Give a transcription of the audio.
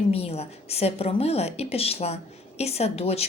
Міла, все промила і пішла. І садочки.